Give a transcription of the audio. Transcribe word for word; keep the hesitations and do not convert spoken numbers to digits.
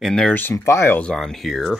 And there's some files on here.